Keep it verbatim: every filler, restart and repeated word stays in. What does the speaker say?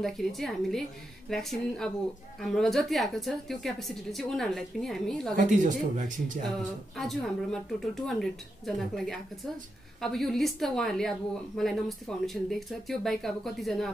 आउँदाखेरि चाहिँ हामीले भ्याक्सिन अब हाम्रोमा जति आएको छ त्यो क्यापेसिटीले चाहिँ उनीहरूलाई पनि हामी लगाइदिने। आज हाम्रोमा total two hundred जनाको लागि आएको छ। अब यो लिस्ट त उहाँहरूले अब मलाई नमस्ते फाउन्डेसन देख्छ, त्यो बाहेक अब कतिजना।